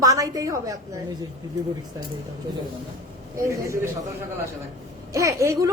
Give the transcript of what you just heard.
বানাইতেই হবে আপনার। এই যে দিল্লি বুটিক স্টাইল এটা। এই যে। সকাল সকাল আসা লাগবে। হ্যাঁ, এগুলো।